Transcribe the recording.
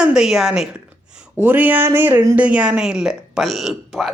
அந்த யானைகள். ஒரு யானை ரெண்டு யானை இல்லை, பல.